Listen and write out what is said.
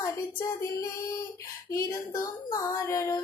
மரிச்சதில்லை, இருந்தும் நான்.